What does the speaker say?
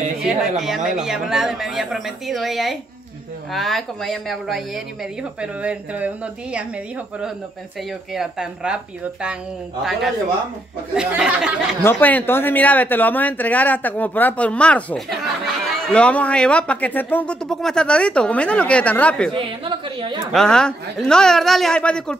Sí, es la que ya me había hablado y me había prometido, ella es. Ah, como ella me habló ayer y me dijo, pero dentro de unos días me dijo, pero no pensé yo que era tan rápido, tan así. Llevamos para que sea más. No, pues entonces, mira, te lo vamos a entregar hasta como por marzo. Lo vamos a llevar para que se ponga un poco más tardadito, como no lo quede tan rápido. Sí, no lo quería ya. Ajá. No, de verdad, les va a disculpar.